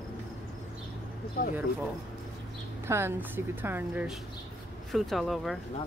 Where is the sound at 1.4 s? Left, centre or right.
Left.